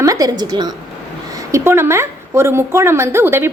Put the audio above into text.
நம்ம தெரிஞ்சுக்கலாம். இப்போ நம்ம ஒரு முக்கோணம் வந்து உதவி.